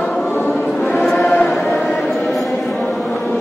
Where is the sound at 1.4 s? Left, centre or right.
Centre.